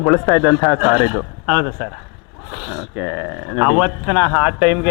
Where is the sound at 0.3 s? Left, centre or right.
Centre.